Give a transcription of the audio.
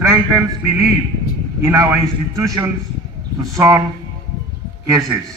Strengthens belief in our institutions to solve cases.